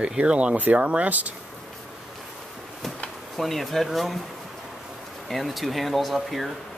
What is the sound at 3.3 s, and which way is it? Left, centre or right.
Speech, centre.